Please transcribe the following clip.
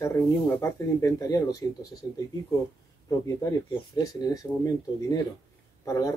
Reunión, aparte de inventariar los 160 y pico propietarios que ofrecen en ese momento dinero para la